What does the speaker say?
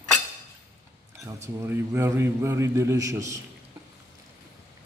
That's very, very, very delicious.